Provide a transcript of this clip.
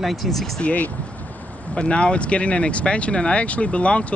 1968, but now it's getting an expansion, and I actually belong to